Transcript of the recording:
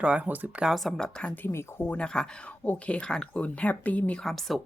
169สำหรับท่านที่มีคู่นะคะ โอเคค่ะคุณ happy มีความสุข